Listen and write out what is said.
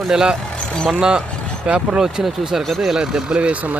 ఇలా మొన్న పేపర్లో వచ్చిన చూసారు కదా, ఇలా దెబ్బలు వేసి ఉన్నాయి.